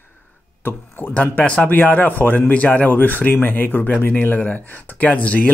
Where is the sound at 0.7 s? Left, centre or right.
Left.